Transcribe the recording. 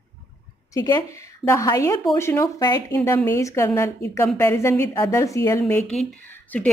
ठीक है। The higher portion of fat in the maize kernel in comparison with other cereal make it suitable.